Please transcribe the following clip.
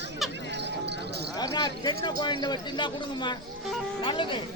சின்ன குழந்தை வச்சிருந்தா கொடுங்கம்மா, நல்லது.